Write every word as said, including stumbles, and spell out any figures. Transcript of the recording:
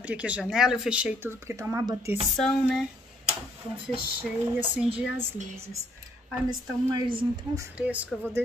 Abri aqui a janela, eu fechei tudo porque tá uma bateção, né? Então fechei e acendi as luzes. Ai, mas tá um arzinho tão fresco, eu vou deixar.